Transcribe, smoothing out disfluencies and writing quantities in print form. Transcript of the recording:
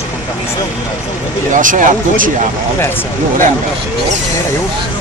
Ja, a saját kocsijával. Persze. Jó, rendben. Jó.